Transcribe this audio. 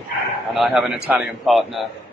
And I have an Italian partner.